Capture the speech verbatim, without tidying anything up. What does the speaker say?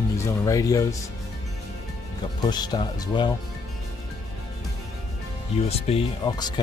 New Zealand radios. You've got push start as well. U S B, aux.